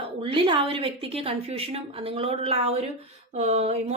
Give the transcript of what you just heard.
ഉള്ളിൽ ആ ഒരു വ്യക്തിക്ക് കൺഫ്യൂഷനും നിങ്ങളോടുള്ള ആ ഒരു